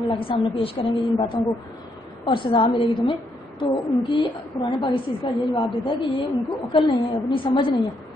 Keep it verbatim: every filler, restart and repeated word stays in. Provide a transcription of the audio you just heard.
अल्लाह के सामने पेश करेंगे इन बातों को और सज़ा मिलेगी तुम्हें। तो उनकी कुरान पाक इस चीज़ का ये जवाब देता है कि ये उनको अकल नहीं है, अपनी समझ नहीं है।